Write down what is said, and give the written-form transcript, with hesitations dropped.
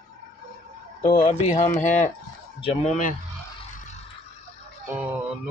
तो अभी हम हैं जम्मू में। तो।